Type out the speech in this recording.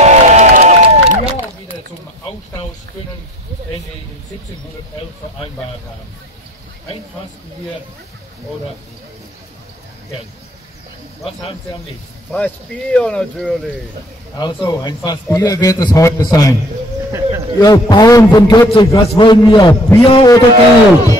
Wir wieder zum Austausch können, den wir in 1711 vereinbart haben. Ein Fass Bier oder Geld. Was haben Sie am liebsten? Fass Bier natürlich. Also, ein Fass Bier wird es heute sein. Ihr Bauern von Görzig, was wollen wir? Bier oder Geld?